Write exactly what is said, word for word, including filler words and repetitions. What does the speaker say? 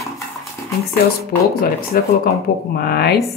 Tem que ser aos poucos, olha, precisa colocar um pouco mais.